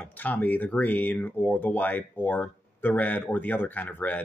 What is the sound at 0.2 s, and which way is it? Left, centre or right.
Speech, left.